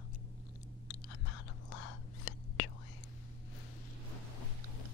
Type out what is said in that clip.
amount of love and joy.